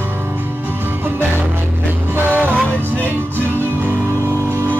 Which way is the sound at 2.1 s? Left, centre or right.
Right.